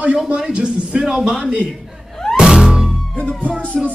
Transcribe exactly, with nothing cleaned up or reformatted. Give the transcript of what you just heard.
All your money just to sit on my knee. And the personal.